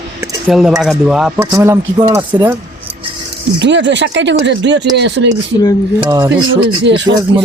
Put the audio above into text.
তেল দিয়ে বাগার দিব। আর প্রথমে এলাম কি করা লাগছে রে? দুই শাক কাইটে কুটে দুই চলে গেছি। রসুন, পেঁয়াজ।